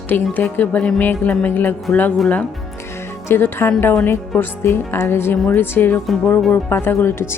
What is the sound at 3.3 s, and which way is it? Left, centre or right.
Speech, left.